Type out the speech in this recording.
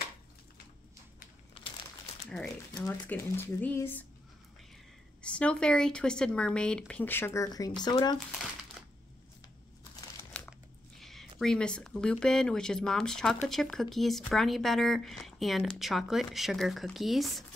All right, now let's get into these. Snow Fairy Twisted Mermaid Pink Sugar Cream Soda. Remus Lupin, which is Mom's Chocolate Chip Cookies, Brownie Batter, and Chocolate Sugar Cookies.